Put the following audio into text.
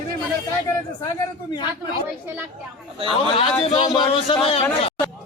काय करायचं सांगा ना तुम्ही. पैसे लागते आम्हाला. अजिबात भरोसा नाही आमचा.